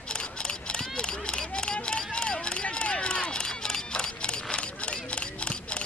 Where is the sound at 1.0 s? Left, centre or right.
Left.